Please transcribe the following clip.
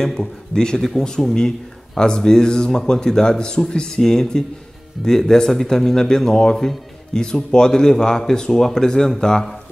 Deixa de consumir, às vezes, uma quantidade suficiente dessa vitamina B9. Isso pode levar a pessoa a apresentar.